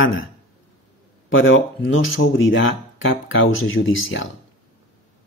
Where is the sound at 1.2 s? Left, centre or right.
Left.